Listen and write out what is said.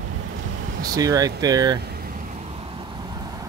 You see right there.